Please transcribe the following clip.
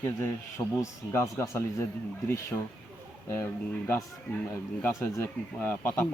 যে সবুজ গাছগাছালির যে দৃশ্য, গাছের যে পাতা।